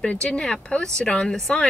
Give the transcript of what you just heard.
But it didn't have posted on the sign.